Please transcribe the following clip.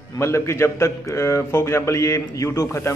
मतलब कि जब तक फॉर एग्जांपल ये यूट्यूब ख़त्म।